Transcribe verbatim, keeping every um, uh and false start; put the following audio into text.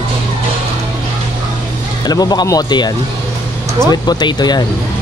Alam mo ba kamote yan? Sweet potato yan.